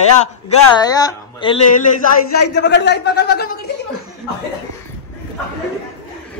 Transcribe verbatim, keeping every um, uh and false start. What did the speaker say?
गया गया, ले ले जाई जाई पकड़ जाई पकड़ पकड़ पकड़ जल्दी पकड़।